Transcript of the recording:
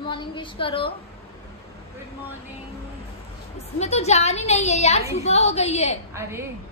Morning wish करो। Good morning. इसमें तो जान ही नहीं है यार, सुबह हो गई है। अरे।